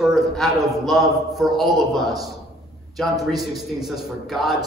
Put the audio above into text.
Earth out of love for all of us. John 3:16 says, "For God